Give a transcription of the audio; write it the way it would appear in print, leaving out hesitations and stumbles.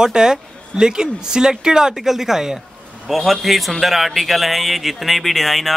है, लेकिन selected article दिखाए हैं। बहुत ही सुंदर आर्टिकल हैं ये, जितने भी डिजाइन।